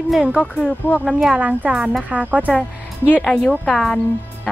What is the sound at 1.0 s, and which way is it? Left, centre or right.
Speech, centre.